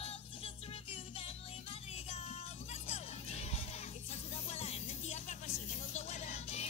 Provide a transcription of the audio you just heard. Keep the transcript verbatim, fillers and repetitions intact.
So just to review the family Madrigal. Let's go! It starts with Abuela and then Tia Pepa. She handles the weather.